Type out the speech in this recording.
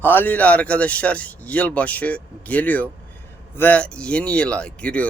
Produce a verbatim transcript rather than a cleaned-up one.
Haliyle arkadaşlar, yılbaşı geliyor ve yeni yıla giriyoruz.